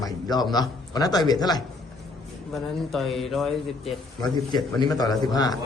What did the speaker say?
ใหม่อีกรอบเนาะวันนั้นต่อยเวทเท่าไหร่ วันนั้นต่อย117 117วันนี้มาต่อย115